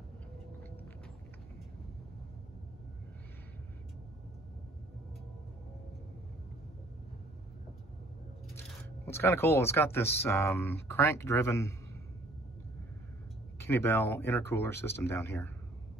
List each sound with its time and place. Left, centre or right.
8.5 s speech: centre
13.7 s speech: centre